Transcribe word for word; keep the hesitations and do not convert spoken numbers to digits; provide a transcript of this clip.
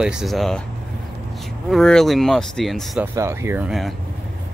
Place is uh, it's really musty and stuff out here, man.